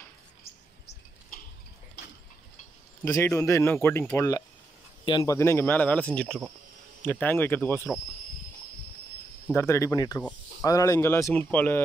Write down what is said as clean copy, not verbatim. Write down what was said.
இந்த சைடு வந்து இன்னும் கோட்டிங் போடல. ஏன்னு பார்த்தீங்கன்னா இங்கே மேலே வேலை செஞ்சிட்ருக்கோம். இங்கே டேங்க் வைக்கிறதுக்கோசரம் இந்த இடத்த ரெடி பண்ணிகிட்ருக்கோம். அதனால் இங்கெல்லாம் சிமெண்ட் பால்.